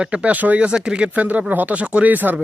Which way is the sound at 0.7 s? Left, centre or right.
Centre.